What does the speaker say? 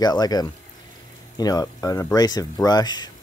Got like a, you know, an abrasive brush.